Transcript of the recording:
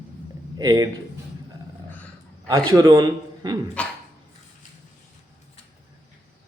এর আচরণ।